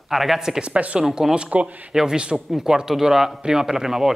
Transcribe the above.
A ragazze che spesso non conosco e ho visto un quarto d'ora prima per la prima volta.